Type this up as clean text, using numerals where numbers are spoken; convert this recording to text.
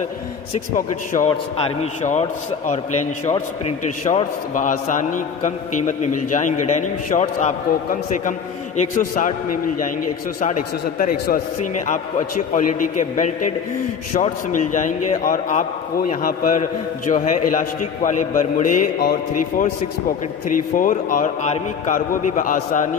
6 pocket shorts, army shorts और plane shorts, printed shorts बआसानी कम कीमत में मिल जाएंगे। डेनिम शॉर्ट्स आपको कम से कम 160 में मिल जाएंगे। 160, 170, 180 में आपको अच्छी क्वालिटी के बेल्टेड शॉर्ट्स मिल जाएंगे। और आपको यहाँ पर जो है इलास्टिक वाले बरमुड़े और 3/4, 6 पॉकेट 3/4 और आर्मी कार्गो भी बआसानी।